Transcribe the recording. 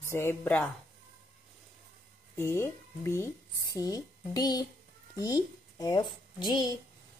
Zebra. A B C D E F G.